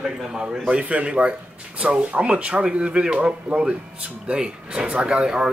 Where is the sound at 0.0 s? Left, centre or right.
Centre.